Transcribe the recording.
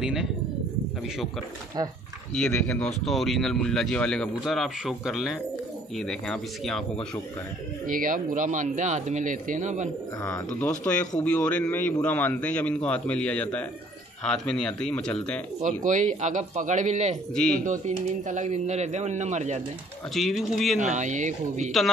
ने अभी शौक कर। हाँ। ये देखें दोस्तों ओरिजिनल मुल्ला जी वाले कबूतर, आप शौक कर लें। ये देखें आप इसकी आंखों का शौक करें। ये क्या बुरा मानते हैं, हाथ में लेते हैं ना अपन। हाँ तो दोस्तों एक खूबी और इनमें, ये बुरा मानते हैं जब इनको हाथ में लिया जाता है, हाथ में नहीं आते, ये मचलते हैं। और कोई अगर पकड़ भी ले जी तो 2-3 दिन तक जिंदा रहते हैं, वरना मर जाते हैं। अच्छा ये भी खूबी है इनमें। हाँ ये खूबी। इतना।